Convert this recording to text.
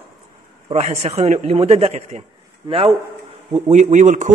وراح نسخنه لمدة دقيقتين. Now we will cool.